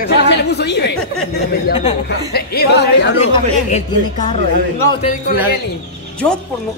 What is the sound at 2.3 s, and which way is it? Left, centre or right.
Speech, left.